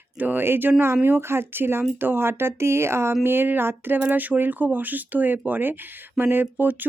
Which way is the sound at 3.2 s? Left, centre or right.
Right.